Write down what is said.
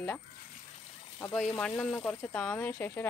അപ്പോൾ ഈ മണ്ണൊന്ന് കുറച്ച് താന്നതിന് ശേഷം.